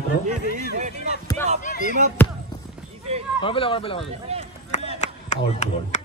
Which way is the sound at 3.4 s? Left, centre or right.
Centre.